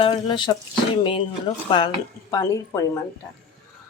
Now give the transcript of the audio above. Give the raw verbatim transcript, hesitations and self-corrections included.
হলো সবচেয়ে মেন হলো পানির পরিমাণটা।